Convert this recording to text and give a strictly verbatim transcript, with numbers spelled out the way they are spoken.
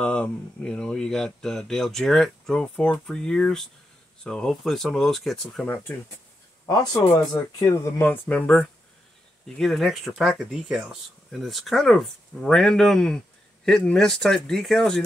Um, you know, you got uh, Dale Jarrett drove Ford for years. So hopefully some of those kits will come out too. Also, as a Kit of the Month member, you get an extra pack of decals. And it's kind of random hit and miss type decals. You